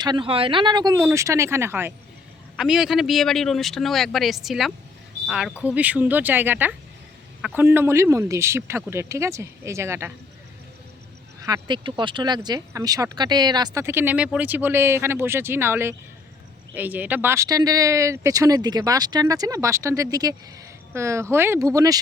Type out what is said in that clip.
হয়, নানা রকম অনুষ্ঠান এখানে হয়। আমিও এখানে বিয়েবাড়ির অনুষ্ঠানেও একবার এসেছিলাম। আর খুবই সুন্দর জায়গাটা, আখণ্ডমণি মন্দির শিব ঠাকুরের, ঠিক আছে। এই জায়গাটা হাঁটতে একটু কষ্ট লাগছে, আমি শর্টকাটে রাস্তা থেকে নেমে পড়েছি বলে এখানে বসেছি, নাহলে এই যে এটা বাস স্ট্যান্ডের পেছনের দিকে, বাস স্ট্যান্ড আছে না, বাস স্ট্যান্ডের দিকে হয়ে ভুবনেশ্বর।